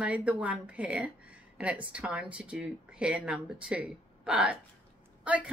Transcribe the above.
Made the one pair and it's time to do pair number 2, but I